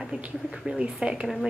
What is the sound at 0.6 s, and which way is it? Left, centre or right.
Speech, centre.